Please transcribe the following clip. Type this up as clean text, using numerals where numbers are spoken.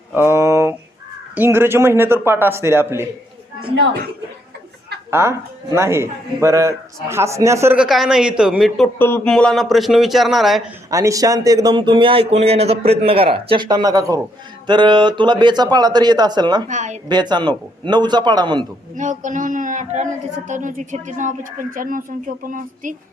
इंग्रजी महिने तर पाठ असतील आपले. नो. आ नाही? बरं, हसण्यासारखं काय नाही इथं. मी टोटल मुलांना प्रश्न विचारणार आहे आणि शांत एकदम तुम्ही ऐकून घेण्याचा प्रयत्न करा, चेष्टा नका करू. तर तुला बेचा पाडा तर येत असेल ना? हा, येतो. बेचा नको, नऊचा पाडा म्हणतो. 9 1 9, 9 18, 9 3 27, 9 4 36, 9 5 45, 9 6 54, 9 3.